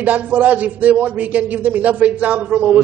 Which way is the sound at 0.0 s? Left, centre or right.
Right.